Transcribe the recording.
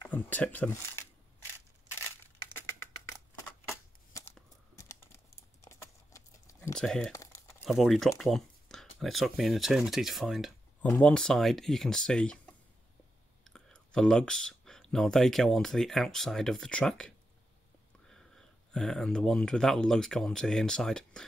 And tip them into here. I've already dropped one and it took me an eternity to find. On one side you can see the lugs. Now they go onto the outside of the track, and the ones without the lugs go onto the inside.